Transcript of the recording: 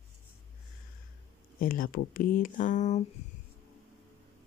En la pupila.